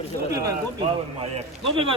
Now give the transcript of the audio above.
52માં એક.